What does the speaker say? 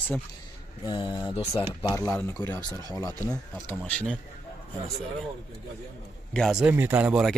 Do'stlar, barlarini ko'ryapsizlar holatini, avtomashina mana sizlarga. Gazi, metani bor ekan.